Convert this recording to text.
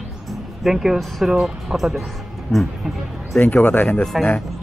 勉強することです。うん。勉強が大変ですね。